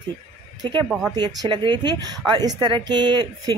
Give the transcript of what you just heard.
थी, ठीक है, बहुत ही अच्छी लग रही थी। और इस तरह के।